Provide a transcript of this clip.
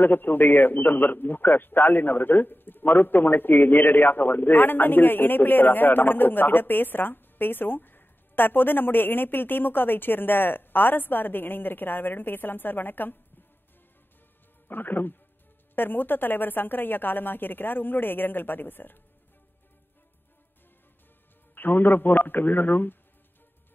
தமிழகத்தினுடைய முதல்வர் மு.க. ஸ்டாலின் அவர்கள் மருத்துவமனைக்கு நேரடியாக வந்து ஆனந்தன், நீங்க இணைப்பிலே இருங்க, தொடர்ந்து உங்ககிட்ட பேசுறோம். தற்போது நம்முடைய இணைப்பில் திமுகவை சேர்ந்த RS Bharathi இணைந்திருக்கிறார். அவரிடம் பேசலாம். சார் வணக்கம். வணக்கம் சார். மூத்த தலைவர் சங்கரய்யா காலமாகி இருக்கிறார். உங்களுடைய இரங்கல் பதிவு சார். சுதந்திர போராட்ட வீரரும்